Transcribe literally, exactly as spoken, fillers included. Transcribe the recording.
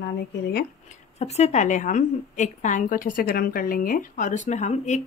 बनाने के लिए सबसे पहले हम एक पैन को अच्छे से गर्म कर लेंगे और उसमें हम एक।